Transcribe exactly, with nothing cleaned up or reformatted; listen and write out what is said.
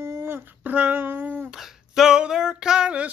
Though they're kinda